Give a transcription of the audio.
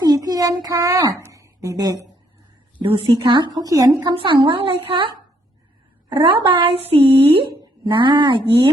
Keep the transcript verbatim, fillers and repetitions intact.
สีเทียนค่ะ เด็กๆ ดูสิคะเขาเขียนคำสั่งว่าอะไรคะ ระบายสี หน้ายิ้ม